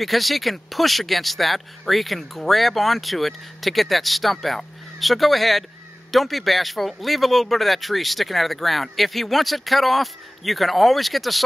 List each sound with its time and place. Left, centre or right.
0.0 s speech: centre